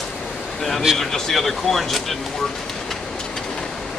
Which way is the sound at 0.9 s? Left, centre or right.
Centre.